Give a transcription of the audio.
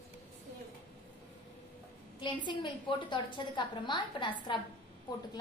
Cleansing milk போட்டு தொடச்சதுக்கு அப்புறமா இப்போ நான் ஸ்க்ரப் போட்டுக்கலாம்.